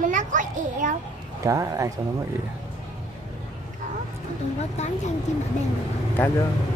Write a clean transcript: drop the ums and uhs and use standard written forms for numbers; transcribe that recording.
Nó có ị không? Cá ăn xong nó mới ị. Có. Tôi có 8 cm ở bên rồi. Cá lớn.